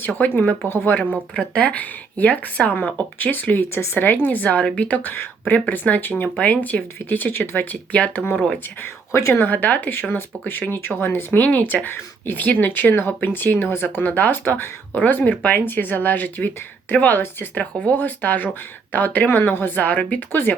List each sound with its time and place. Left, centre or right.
0.0 s speech: left
1.4 s speech: left
4.4 s speech: centre
5.1 s speech: left
7.9 s speech: left
9.1 s speech: left
9.4 s speech: left
20.3 s speech: left